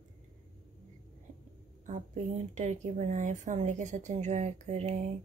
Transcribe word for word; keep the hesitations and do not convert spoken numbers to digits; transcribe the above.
आप भी टर्की बनाएं, फैमिली के साथ एंजॉय करें।